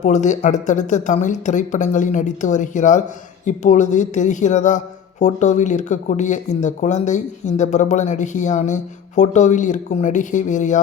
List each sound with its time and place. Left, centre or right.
0.0 s speech: left